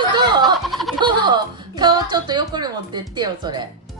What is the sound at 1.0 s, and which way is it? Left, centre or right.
Music, centre.